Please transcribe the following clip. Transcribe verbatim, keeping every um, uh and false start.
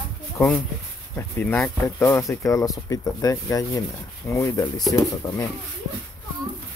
Con espinaca y todo, así quedó la sopita de gallina. Muy deliciosa también.